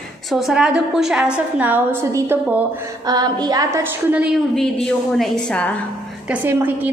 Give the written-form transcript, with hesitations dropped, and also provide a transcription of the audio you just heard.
So, sarado po siya as of now. So, dito po, i-attach ko na lang yung video ko na isa. Kasi makikita